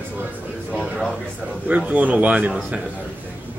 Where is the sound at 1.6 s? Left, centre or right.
Centre.